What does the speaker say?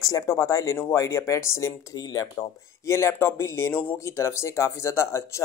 Next laptop आता है Lenovo IdeaPad Slim 3 laptop. ये लैपटॉप भी Lenovo की तरफ से काफ़ी ज़्यादा अच्छा